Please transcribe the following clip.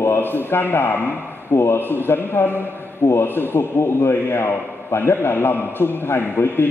Của sự can đảm, của sự dấn thân, của sự phục vụ người nghèo và nhất là lòng trung thành với tín.